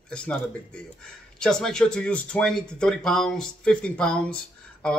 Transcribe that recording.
It's not a big deal. Just make sure to use 20 to 30 pounds, 15 pounds.